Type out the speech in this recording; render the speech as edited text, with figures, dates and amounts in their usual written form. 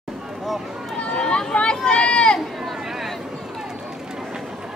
Come on, Bryson!